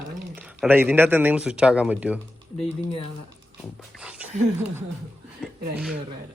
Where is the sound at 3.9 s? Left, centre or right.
Centre.